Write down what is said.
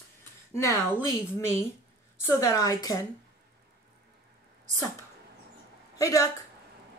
Now leave me so that I can supper. Hey, duck.